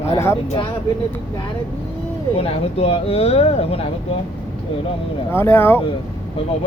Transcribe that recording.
ได้แล้วครับ หัวหน้าเพิ่นตัว เออ หัวหน้าเพิ่นตัว เออ ลองมือแล้ว เอาแนว เออ ข่อยบอก